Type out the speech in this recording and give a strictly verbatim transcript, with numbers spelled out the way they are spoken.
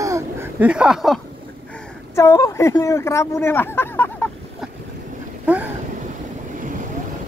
Ya. Cowok ini kerapu nih, Pak.